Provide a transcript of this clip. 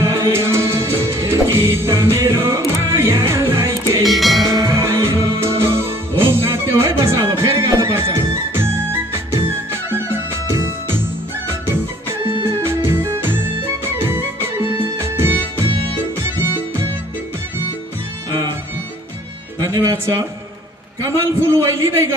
कि त मेरो मायालाई केही भयो। हो, नाच्दै है बस, अब फेरि गाउनुपर्छ। धन्यवाद छ। कमल फुल ओइलिँदै।